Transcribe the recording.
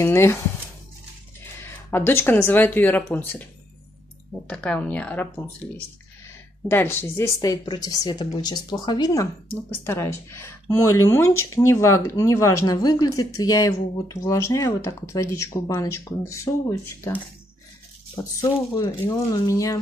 А дочка называет ее Рапунцель. Вот такая у меня Рапунцель есть. Дальше. Здесь стоит против света. Будет сейчас плохо видно, но постараюсь. Мой лимончик неважно выглядит. Я его вот увлажняю. Вот так вот водичку в баночку засовываю сюда. Подсовываю. И он у меня.